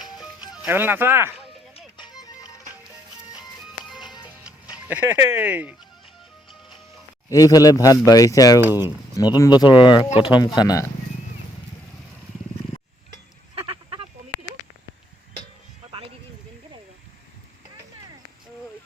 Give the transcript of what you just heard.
এইফালে নাচা। এইফালে ভাত বাঢ়িছে আৰু নতুন বছৰৰ প্ৰথম খানা। পানী দি দিম।